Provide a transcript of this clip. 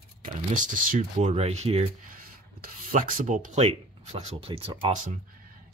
Got a Mr. Suit board right here with a flexible plate. Flexible plates are awesome.